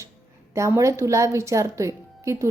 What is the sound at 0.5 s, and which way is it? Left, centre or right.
A woman's voice, right.